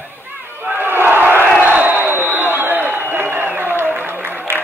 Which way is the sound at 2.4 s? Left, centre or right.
Right.